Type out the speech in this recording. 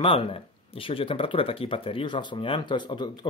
Jeśli chodzi o temperaturę takiej baterii, już Wam wspomniałem, to jest od